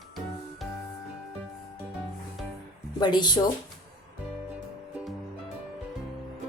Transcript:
बडीशोप.